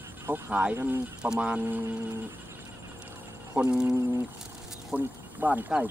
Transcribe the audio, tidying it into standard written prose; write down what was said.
เขาขายกันประมาณ คนบ้านใกล้